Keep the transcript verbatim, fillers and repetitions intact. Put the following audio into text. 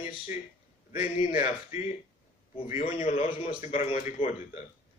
Δεν είναι αυτή που βιώνει ο λαός μας στην πραγματικότητα.